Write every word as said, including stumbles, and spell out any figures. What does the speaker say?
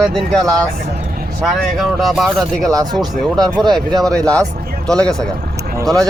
দিনকে লাশ সাড়ে এগারোটা বারোটার দিকে লাশ উঠছে, ওঠার পরে ফিরে আবার এই লাশ তলে গেছে গা। তলে।